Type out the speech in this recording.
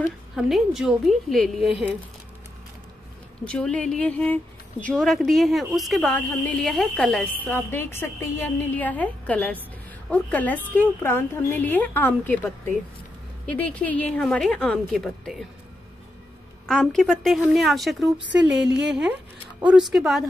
हमने जो भी ले लिए हैं, जो ले लिए हैं, जो रख दिए हैं। उसके बाद हमने लिया है कलश। तो आप देख सकते हैं हमने लिया है कलश। और कलश के उपरांत हमने लिए आम के पत्ते। ये देखिए, ये हमारे आम के पत्ते। आम के पत्ते हमने आवश्यक रूप से ले लिए हैं। और उसके बाद